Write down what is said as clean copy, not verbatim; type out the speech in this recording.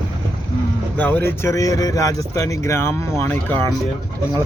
ഇതാ ഒരു ചെറിയൊരു രാജസ്ഥാനി ഗ്രാമമാണ് ഈ കാണുന്നത്. നിങ്ങൾ.